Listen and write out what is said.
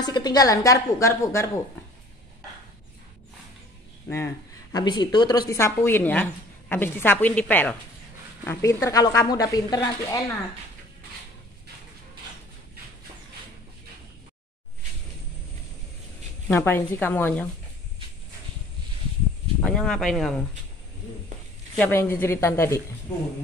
Masih ketinggalan garpu, garpu, garpu. Nah, habis itu terus disapuin ya. Habis disapuin dipel. Nah, pinter, kalau kamu udah pinter nanti enak. Ngapain sih kamu, Onyong? Onyong ngapain kamu? Siapa yang jejeritan tadi?